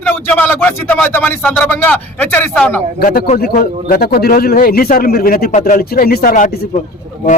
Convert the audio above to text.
ఉద్యమాలకు కూడా సిద్ధమవుతామని సందర్భంగా హెచ్చరిస్తా ఉన్నాం. గత కొద్ది రోజులుగా ఎన్నిసార్లు మీరు వినతి పత్రాలు ఇచ్చారు? ఎన్నిసార్లు ఆర్టీసీ?